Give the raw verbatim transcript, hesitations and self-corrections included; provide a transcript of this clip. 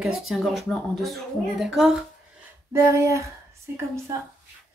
Un soutien-gorge blanc en dessous, on est d'accord. Derrière, c'est comme ça.